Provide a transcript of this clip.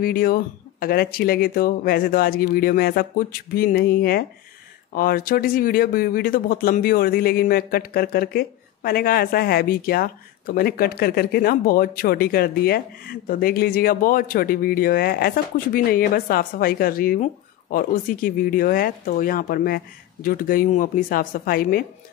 Video अगर अच्छी लगे तो। वैसे तो आज की वीडियो में ऐसा कुछ भी नहीं है और छोटी सी वीडियो तो बहुत लंबी हो रही थी, लेकिन मैं कट कर करके मैंने कहा ऐसा है भी क्या, तो मैंने कट कर करके ना बहुत छोटी कर दी है। तो देख लीजिएगा, बहुत छोटी वीडियो है, ऐसा कुछ भी नहीं है, बस साफ़ सफाई कर रही हूँ और उसी की वीडियो है। तो यहाँ पर मैं जुट गई हूँ अपनी साफ़ सफाई में।